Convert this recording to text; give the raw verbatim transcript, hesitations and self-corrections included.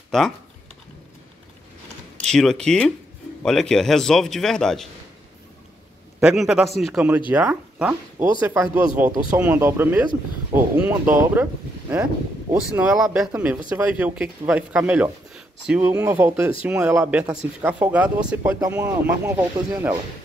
Tá? Tiro aqui. Olha aqui, ó, resolve de verdade. Pega um pedacinho de câmara de ar, tá? Ou você faz duas voltas, ou só uma dobra mesmo, ou uma dobra, né? Ou se não, ela aberta mesmo. Você vai ver o que que vai ficar melhor. Se uma volta, se uma ela aberta assim ficar folgada, você pode dar uma, mais uma voltazinha nela.